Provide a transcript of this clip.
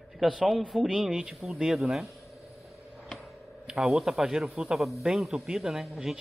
Fica só um furinho aí, tipo o dedo, né? A outra Pajero Full tava bem entupida, né? A gente